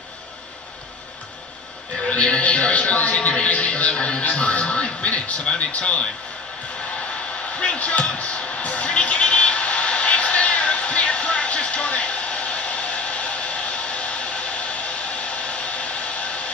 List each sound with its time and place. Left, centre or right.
2.0 s a man's voice: left
7.5 s a man's voice: left
8.0 s music: left
15.2 s hair dryer: left